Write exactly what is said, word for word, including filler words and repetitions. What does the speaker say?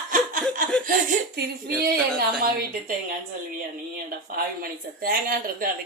திருப்பியே எங்க அம்மா வீட்டு தேங்காய்ன்னு சொல்லுவியா நீ? ஏன்டா பாவி மனுஷன், தேங்கான்றது அது.